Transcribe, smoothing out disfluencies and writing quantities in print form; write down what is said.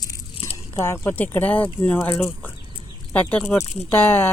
కాకపోతే ఇక్కడ వాళ్ళు కట్టెలు కొట్టుకుంటా.